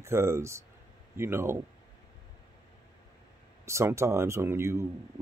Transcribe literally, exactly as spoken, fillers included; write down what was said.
Because, you know, sometimes when you